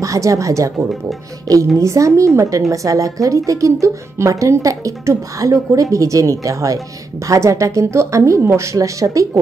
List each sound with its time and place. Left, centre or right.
0.0 s speech: right
1.8 s speech: right